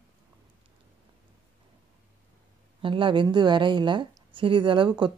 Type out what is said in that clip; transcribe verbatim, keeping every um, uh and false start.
நல்லா வெந்து வரையில் சிறிதளவு கொத்த.